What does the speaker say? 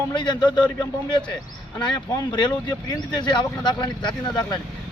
Form લઈ જાય, 10-10 રૂપિયામાં ફોર્મ વેચે અને અહીંયા ફોર્મ ભરેલું જે પ્રિન્ટ જે છે આવકના દાખલાની, જાતિના દાખલાની.